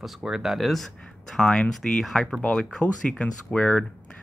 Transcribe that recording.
squared that is, times the hyperbolic cosecant squared.